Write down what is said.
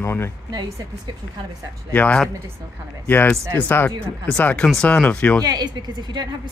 On me. No, you said prescription cannabis actually. Yeah, I had medicinal cannabis. Yeah, is that a concern of yours? Yeah, it is, because if you don't have